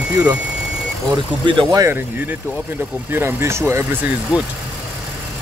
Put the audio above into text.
Computer, or it could be the wiring. You need to open the computer and be sure everything is good.